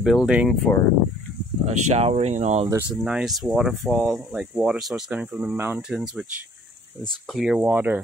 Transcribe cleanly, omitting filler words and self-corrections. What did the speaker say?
Building for showering and all. There's a nice waterfall, like water source coming from the mountains, which is clear water.